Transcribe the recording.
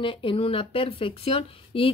En una perfección y